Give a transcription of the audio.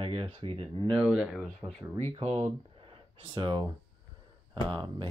I guess we didn't know that it was supposed to be recalled. So,